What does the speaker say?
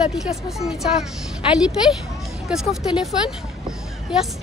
L'application سميتها Alipay، كتكون في التليفون. Yes.